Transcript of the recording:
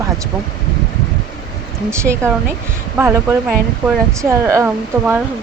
ভাজবো, সেই কারণেই ভালো করে ম্যারিনেট করে রাখছি। আর তোমার।